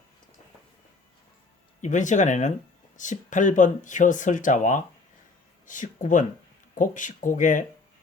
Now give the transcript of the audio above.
이번 시간에는 18번 혀설자와 19번 곡식곡의